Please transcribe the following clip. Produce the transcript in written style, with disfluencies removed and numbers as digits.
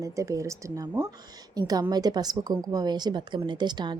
అయితే పేరుస్తున్నాము. ఇంకా అమ్మ అయితే పసుపు కుంకుమ వేసి బతుకమ్మని అయితే స్టార్ట్.